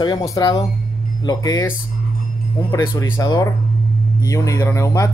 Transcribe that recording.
Había mostrado lo que es un presurizador y un hidroneumático.